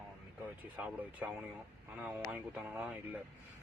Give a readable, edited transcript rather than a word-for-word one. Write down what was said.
நிற்க வச்சு சாப்பிட வச்சு அவனையும். ஆனால் அவன் வாங்கி கொடுத்தானா இல்லை.